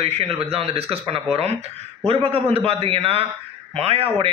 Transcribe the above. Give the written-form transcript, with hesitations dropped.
விஷயங்கள் பற்றி தான் வந்து டிஸ்கஸ் பண்ண போகிறோம். ஒரு பக்கம் வந்து பார்த்தீங்கன்னா மாயாவோடைய